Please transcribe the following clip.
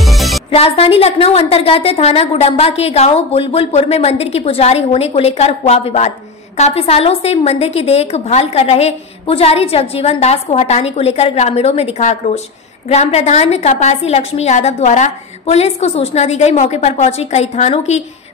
राजधानी लखनऊ अंतर्गत थाना गुडम्बा के गांव बुलबुलपुर में मंदिर की पुजारी होने को लेकर हुआ विवाद। काफी सालों से मंदिर की देखभाल कर रहे पुजारी जगजीवन दास को हटाने को लेकर ग्रामीणों में दिखा आक्रोश। ग्राम प्रधान कपासी लक्ष्मी यादव द्वारा पुलिस को सूचना दी गई। मौके पर पहुंची कई थानों की।